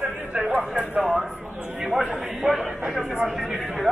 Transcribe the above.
Vous allez voir ce qu'il y a dedans. Hein. Et moi, j'ai fait une fois, j'ai plus jamais racheté du Nutella.